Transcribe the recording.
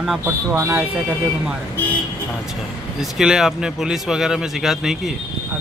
आना परसों आना ऐसे करके घुमा रहे हैं। अच्छा, इसके लिए आपने पुलिस वगैरह में शिकायत नहीं की?